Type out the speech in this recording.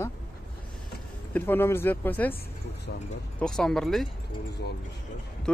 Telefon nomeringizni berib qo'ysangiz. 91 91lik 461.